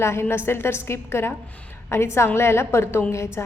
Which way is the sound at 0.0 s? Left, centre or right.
Left.